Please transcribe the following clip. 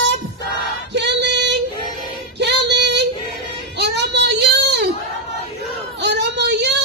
Killing, killing, Oromo youth, Oromo youth.